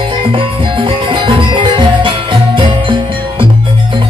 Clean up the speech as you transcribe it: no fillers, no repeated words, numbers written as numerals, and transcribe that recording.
(no speech)